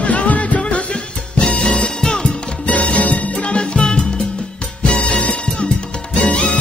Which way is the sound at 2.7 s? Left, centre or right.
Left.